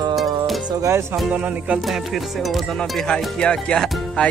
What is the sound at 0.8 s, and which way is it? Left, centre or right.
Speech, right.